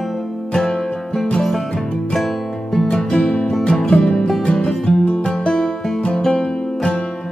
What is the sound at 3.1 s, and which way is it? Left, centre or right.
Music, centre.